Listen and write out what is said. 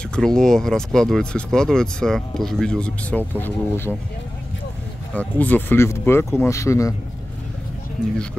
Крыло раскладывается и складывается. Тоже видео записал, тоже выложу. Кузов лифтбэк у машины. Не вижу,